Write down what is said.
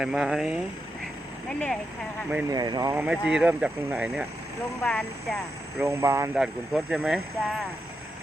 ไหม ไม่เหนื่อยค่ะ ไม่เหนื่อยเนาะแม่ชีเริ่มจากตรงไหนเนี่ย โรงพยาบาลจ้ะ โรงพยาบาลด่านขุนทดใช่ไหม จ้า